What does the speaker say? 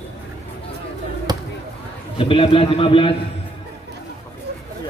19-15.